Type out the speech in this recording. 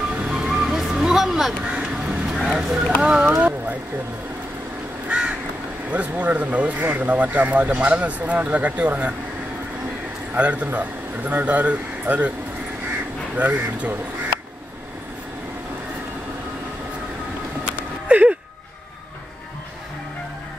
This Muhammad. ഒരു spoon എടുത്തിട്ടുണ്ടോ? ഒരു സ്പൂൺ എടുത്തിട്ടുണ്ടോ? മറ്റേ നമ്മളതിന്റെ മരം സ്പൂൺ ഉണ്ടല്ലോ കട്ടി കുറഞ്ഞ, അതെടുത്തിട്ടുണ്ടോ? എടുത്തിട്ട് അതൊരു വേഗം പിടിച്ചോളും.